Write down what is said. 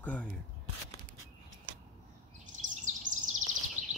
Come here.